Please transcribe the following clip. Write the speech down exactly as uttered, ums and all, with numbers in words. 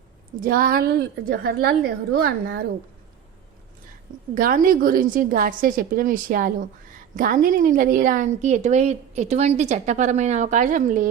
జవహర్లాల్ జవహర్లాల్ నెహ్రూ అన్నారు. గాంధీ గురించి గాడ్సే చెప్పిన విషయాలు. గాంధీని నిలదీయడానికి ఎటువై ఎటువంటి చట్టపరమైన అవకాశం లేదు.